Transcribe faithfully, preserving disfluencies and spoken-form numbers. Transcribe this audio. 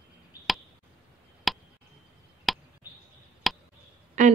And